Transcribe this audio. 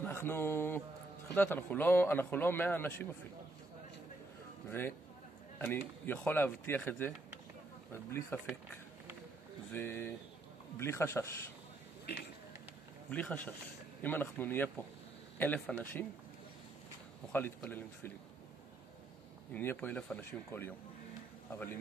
אנחנו, צריך לדעת, אנחנו לא 100 אנשים אפילו. ואני יכול להבטיח את זה, בלי ספק ובלי חשש. בלי חשש. אם אנחנו נהיה פה 1,000 אנשים, נוכל להתפלל עם תפילין. אם נהיה פה 1,000 אנשים כל יום. אבל אם